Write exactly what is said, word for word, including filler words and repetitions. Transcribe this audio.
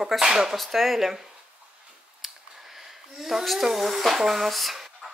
Пока сюда поставили. Так что вот такой у нас.